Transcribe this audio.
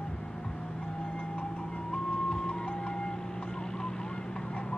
(no speech)